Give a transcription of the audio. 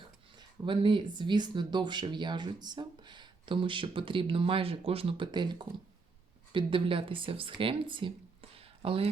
Вони, звісно, довше в'яжуться, тому що потрібно майже кожну петельку піддивлятися в схемці. Але